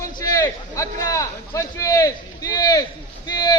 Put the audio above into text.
211, 25, 30, 30.